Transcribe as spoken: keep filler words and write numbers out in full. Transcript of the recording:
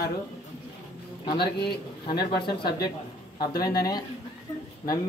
అందరికీ hundred percent subject అర్థమైందనే నమ్మి.